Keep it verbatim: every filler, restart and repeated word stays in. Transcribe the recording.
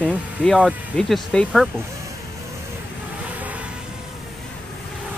They are, they just stay purple.